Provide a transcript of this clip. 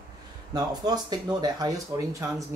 Now, of course, take note that higher scoring chance